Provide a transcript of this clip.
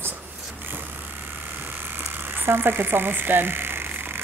Sounds like it's almost dead.